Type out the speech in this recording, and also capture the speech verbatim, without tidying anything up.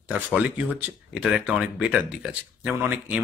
তার ফলে কি হচ্ছে, এটার একটা অনেক বেটার দিক আছে। যেমন অনেক।